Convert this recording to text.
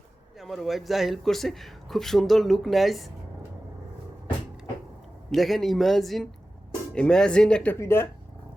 আমার ওয়াইফ যা হেল্প করছে, খুব সুন্দর, লুক নাইস। দেখেন, ইমাজিন ইমাজিন একটা পিঠা।